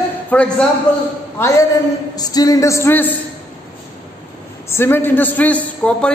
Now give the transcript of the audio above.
For example, iron and steel industries, cement industries, copper.